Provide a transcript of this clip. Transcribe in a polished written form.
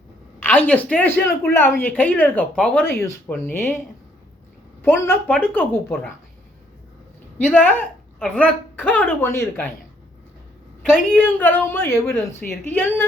அங்கே ஸ்டேஷனுக்குள்ளே அவங்க கையில் இருக்க பவரை யூஸ் பண்ணி பொண்ணை படுக்க கூப்பிட்றான். இதை ரெக்கார்டு பண்ணியிருக்காங்க. கையங்களவுமா எவிடன்ஸ் இருக்குது. என்ன?